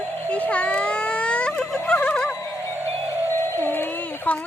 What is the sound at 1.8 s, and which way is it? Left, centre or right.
Music, left.